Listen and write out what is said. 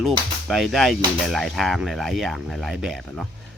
รูปไปได้อยู่หลาย ๆ ทางหลาย ๆ อย่างหลาย ๆ แบบอะเนาะ